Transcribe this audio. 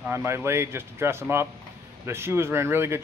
on my lathe just to dress them up. The shoes were in really good